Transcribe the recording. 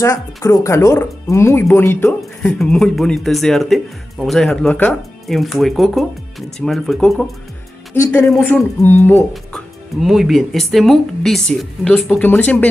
A Crocalor, muy bonito, muy bonito este arte. Vamos a dejarlo acá en Fuecoco, encima del Fuecoco. Y tenemos un Muk. Muy bien, este Muk dice: los Pokémon